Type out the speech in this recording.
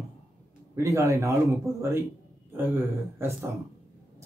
விடிகாலை 4:30 வரை, பிறகு ஹஸ்தம்.